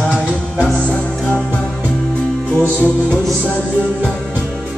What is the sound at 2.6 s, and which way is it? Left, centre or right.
Music, left.